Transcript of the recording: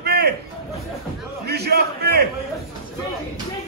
Yüce Ahmet.